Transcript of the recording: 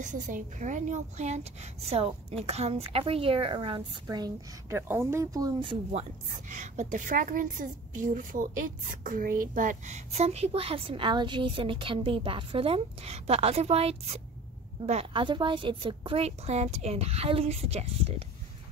This is a perennial plant, so it comes every year around spring. It only blooms once, but the fragrance is beautiful. It's great, but some people have some allergies and it can be bad for them. But otherwise it's a great plant and highly suggested.